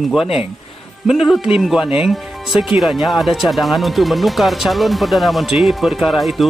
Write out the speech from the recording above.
Guan Eng. Menurut Lim Guan Eng, sekiranya ada cadangan untuk menukar calon Perdana Menteri, perkara itu